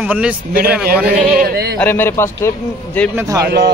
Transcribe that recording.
19 दिख रहे हैं। अरे मेरे पास टेप जेब में था।